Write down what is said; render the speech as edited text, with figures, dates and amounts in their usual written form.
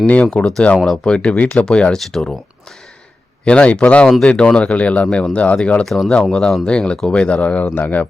எண்ணையும் கொடுத்து அவங்கள போயிட்டு வீட்டில் போய் அழைச்சிட்டு வருவோம். ஏன்னா இப்போ தான் வந்து டோனர்கள் எல்லாருமே வந்து ஆதி காலத்தில் வந்து அவங்க தான் வந்து எங்களுக்கு உபயதாரராக இருந்தாங்க.